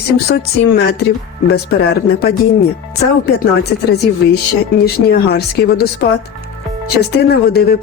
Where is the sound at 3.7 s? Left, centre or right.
Left.